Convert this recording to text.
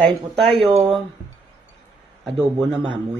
Kain po tayo. Adobo na mamoy.